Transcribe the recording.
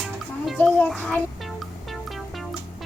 Bence yeterli.